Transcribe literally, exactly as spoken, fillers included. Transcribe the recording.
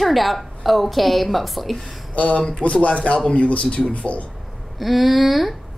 Turned out okay, mostly. Um, what's the last album you listened to in full? Mm.